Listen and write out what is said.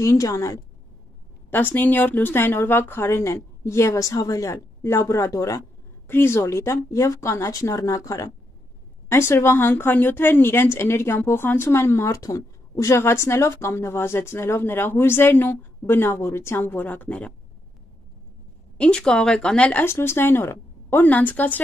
Ոչինչ անել։ 19-րդ լուսնային օրվա քարերն են ևս հավելյալ՝ լաբրադորը, քրիզոլիտը և կանաչ նռնաքարը։ Այսօրվա հանքանյութերն իրենց էներգիան փոխանցում են մարդուն, ուժեղացնելով կամ նվազեցնելով նրա հույզերն ու բնավորության որակները։ Ինչ կարող եք անել այս լուսնային օրը։ Օրն անցկացրեք։